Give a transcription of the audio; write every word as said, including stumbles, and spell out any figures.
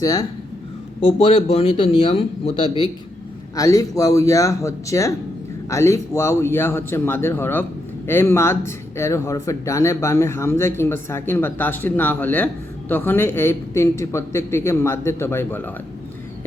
উপরে বর্ণিত নিয়ম মোতাবেক আলিফ ওয়াও ইয়া হচ্ছে আলিফ ওয়াও ইয়া হচ্ছে মাদের হরফ। এই মাদ এর হরফের ডানে বামে হামজা কিংবা সাকিন বা তাসদিদ না হলে তখনই এই তিনটি প্রত্যেকটিকে মাদ্দে তবাই বলা হয়।